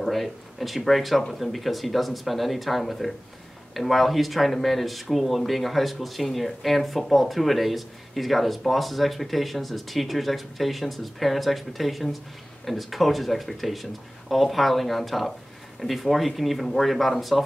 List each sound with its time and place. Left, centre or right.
0.0 s speech: centre